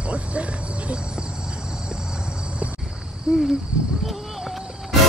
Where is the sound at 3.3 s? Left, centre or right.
Centre.